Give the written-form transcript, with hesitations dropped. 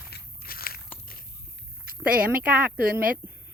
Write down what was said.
แต่เอ๋ไม่กล้ากลืนเม็ด